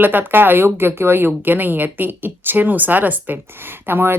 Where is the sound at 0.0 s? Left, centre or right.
Right.